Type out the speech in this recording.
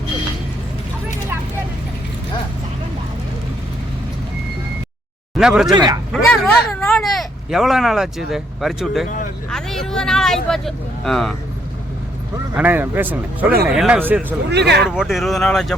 என்ன பிரச்சனை? ரோடு. எவ்வளோ நாள் ஆச்சு இது பறிச்சு விட்டு? அது 20 நாள் ஆகி போச்சு. ஆ அண்ணா பேசுங்க, சொல்லுங்கண்ணே, என்ன விஷயத்தை சொல்லுங்க. ரோடு போட்டு 20 நாள் ஆச்சு.